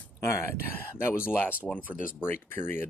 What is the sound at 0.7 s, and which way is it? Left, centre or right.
Speech, left.